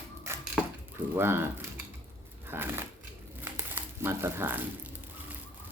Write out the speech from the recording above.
ถือว่า ผ่าน มาตรฐาน